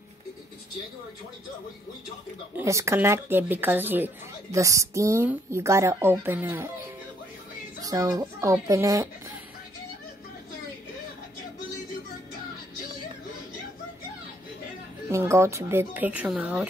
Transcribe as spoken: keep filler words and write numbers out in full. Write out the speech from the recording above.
It's January twenty-third. What are you, what are you talking about? It's connected because you, the Steam, you gotta open it. So open it. And go to big picture mode.